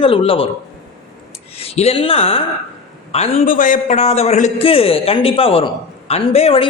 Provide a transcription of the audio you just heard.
உள்ள வரும். இதெல்லாம் அன்பு வயப்படாதவர்களுக்கு கண்டிப்பா வரும். அன்பே வழி.